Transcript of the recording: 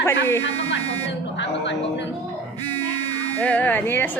พอดี พับมาก่อนทบหนึ่งหนูพับมาก่อนทบหนึ่ง เออเออนี่.